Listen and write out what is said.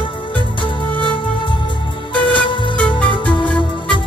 (no speech)